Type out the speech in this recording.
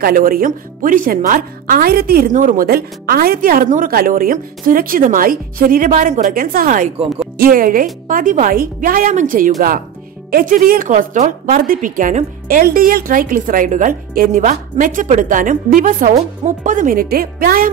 കലോറിയും പുരുഷന്മാർ 1200 മുതൽ 1600 കലോറിയും സുരക്ഷിതമായി ശരീരഭാരം കുറയ്ക്കാൻ സഹായിക്കും. 7. പതിവായി വ്യായാമം ചെയ്യുക. HDL cholesterol വർദ്ധിപ്പിക്കാനും LDL ട്രൈഗ്ലിസറൈഡുകൾ എന്നിവ മെച്ചപ്പെടുത്താനും ദിവസവും 30 മിനിറ്റ് വ്യായാമം.